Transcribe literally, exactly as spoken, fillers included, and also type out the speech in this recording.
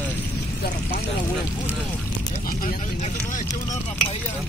Derrapando la wea. Ahí nomás eché una rapadilla.